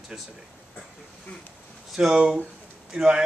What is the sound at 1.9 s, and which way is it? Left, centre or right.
A man's voice, centre.